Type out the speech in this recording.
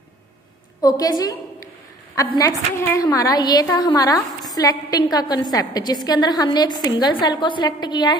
Okay जी, अब next है हमारा, ये था हमारा सिलेक्टिंग का कंसेप्ट, जिसके अंदर हमने एक सिंगल सेल को सिलेक्ट किया।